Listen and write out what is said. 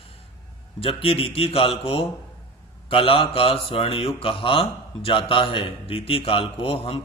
जबकि रीतिकाल को कला का स्वर्ण युग कहा जाता है। रीतिकाल को हम